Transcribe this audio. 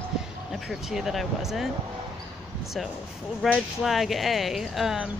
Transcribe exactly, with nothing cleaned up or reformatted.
I proved to you that I wasn't. So red flag A. Um,